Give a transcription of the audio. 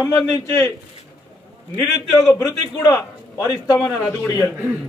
సంబంధించి నిరుద్యోగ భృతికి కూడా వారు ఇస్తామన్నారు, అది కూడా ఇవ్వాలి.